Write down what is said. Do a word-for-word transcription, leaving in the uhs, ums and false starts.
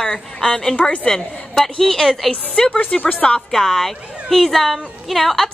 Um, in person, but he is a super, super soft guy. He's, um, you know, up.